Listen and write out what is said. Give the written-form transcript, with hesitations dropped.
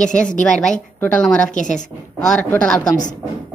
Cases divide by total number of cases or total outcomes.